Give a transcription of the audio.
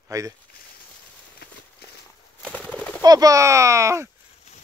Ajde. Opa!